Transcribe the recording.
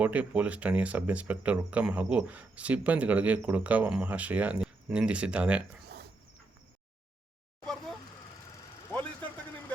ಕೋಟೆ ಪೊಲೀಸ್ ಠಾಣೆಯ sub inspector Rukkamma ಹಾಗೂ ಸಿಬ್ಬಂದಿಗಳಿಗೆ ಕುಡುಕ ಮಹಾಶಯ ನಿಂದಿಸಿದ್ದಾನೆ. ಪೊಲೀಸ್ನವ್ರ ನಿಮ್ದು.